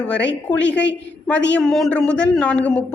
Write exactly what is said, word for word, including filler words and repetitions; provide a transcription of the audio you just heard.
வரை. குளிகை மதியம் மூன்று முதல் நான்கு முப்பது.